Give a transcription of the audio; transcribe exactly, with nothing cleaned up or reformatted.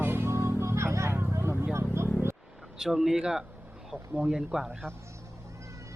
ข้างทางถนนใหญ่ ช่วงนี้ก็หกโมงเย็นกว่าแล้วครับ